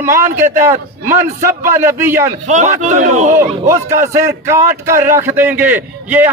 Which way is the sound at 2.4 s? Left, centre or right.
Right.